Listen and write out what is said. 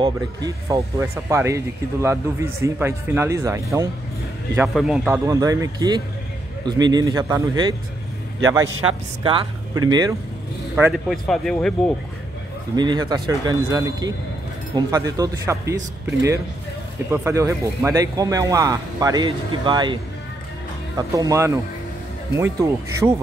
Obra aqui, faltou essa parede aqui do lado do vizinho pra gente finalizar. Então já foi montado o andaime aqui, os meninos já tá no jeito, já vai chapiscar primeiro para depois fazer o reboco. Os meninos já tá se organizando aqui. Vamos fazer todo o chapisco primeiro, depois fazer o reboco. Mas daí, como é uma parede que vai tá tomando muito chuva,